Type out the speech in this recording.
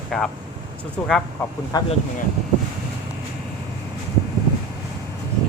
ครับสู้ๆครับ ขอบคุณครับที่รับชมงาน